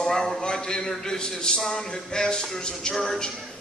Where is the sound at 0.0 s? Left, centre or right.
Centre.